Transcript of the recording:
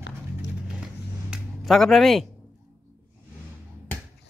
Toca pra mim.